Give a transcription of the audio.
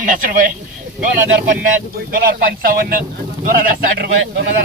50 रुपये, 2050, 2055, 2060 रुपये, 2000.